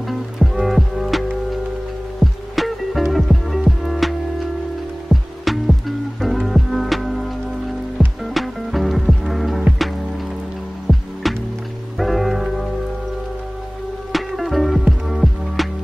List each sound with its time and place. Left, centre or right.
0.4 s music: centre
5.1 s music: centre
11.3 s music: centre
14.1 s music: centre